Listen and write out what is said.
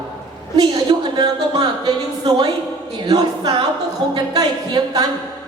นี่อายุอานามก็มากแต่ยังสวย ลูกสาวก็คงจะใกล้เคียงกัน